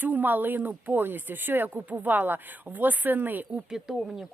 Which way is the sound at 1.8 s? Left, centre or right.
Right.